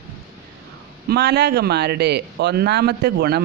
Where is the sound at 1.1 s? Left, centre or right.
Right.